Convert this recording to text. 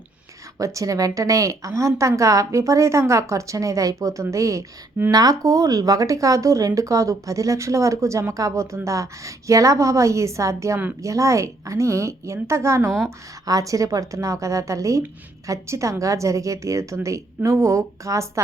వచ్చిన వెంటనే అమాంతంగా విపరీతంగా ఖర్చు అనేది అయిపోతుంది. నాకు ఒకటి కాదు, రెండు కాదు, 10 లక్షల వరకు జమ కాబోతుందా? ఎలా బాబా ఈ సాధ్యం, ఎలా అని ఎంతగానో ఆశ్చర్యపడుతున్నావు కదా తల్లి. ఖచ్చితంగా జరిగే తీరుతుంది. నువ్వు కాస్త.